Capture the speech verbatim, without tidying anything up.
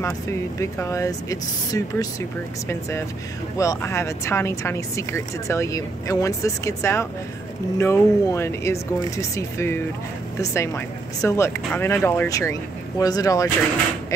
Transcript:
My food because it's super, super expensive. Well, I have a tiny, tiny secret to tell you. And once this gets out, no one is going to see food the same way. So look, I'm in a Dollar Tree. What is a Dollar Tree?